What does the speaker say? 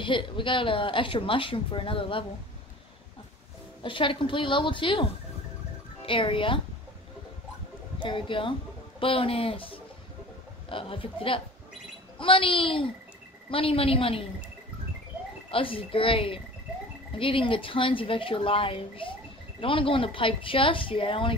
We got an extra mushroom for another level. Let's try to complete level 2 area. Here we go. Bonus. Oh, I picked it up. Money! Money, money, money. Oh, this is great. I'm getting the tons of extra lives. I don't want to go in the pipe just yet. I want to